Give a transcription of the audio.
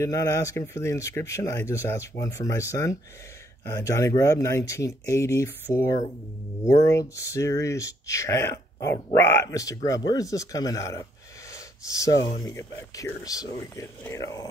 Did not ask him for the inscription. I just asked one for my son. Johnny Grubb, 1984 World Series champ. All right, Mr. Grubb, where is this coming out of? So let me get back here so we get, you know,